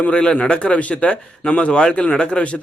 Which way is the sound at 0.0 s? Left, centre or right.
Left.